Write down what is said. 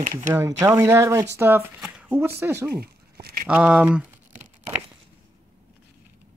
Thank you for telling me that right stuff. Ooh, what's this? Ooh.